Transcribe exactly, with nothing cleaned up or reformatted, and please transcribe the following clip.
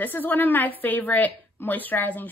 This is one of my favorite moisturizing